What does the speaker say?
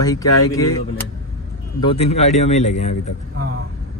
भाई क्या है कि 2-3 गाड़ियों में ही लगे हैं अभी तक। हाँ।